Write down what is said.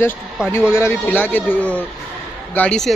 Just पानी वगैरह भी पिला के गाड़ी से।